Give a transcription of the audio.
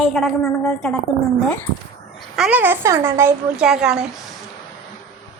കിടക്കുന്ന കിടക്കുന്നുണ്ട്. നല്ല രസമുണ്ട് കേട്ടോ ഈ പൂച്ചയെ കാണാൻ.